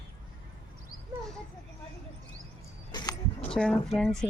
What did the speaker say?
చూడండి ఫ్రెండ్స్.